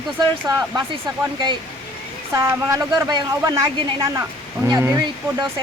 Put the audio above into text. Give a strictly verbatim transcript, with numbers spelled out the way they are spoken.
Ko sir sa base sa kuan kay sa mga lugar ba yung uban nagi na inana. Unya Mm. diri po daw sa.